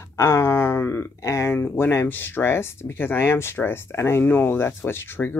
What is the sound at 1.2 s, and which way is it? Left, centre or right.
Speech, left.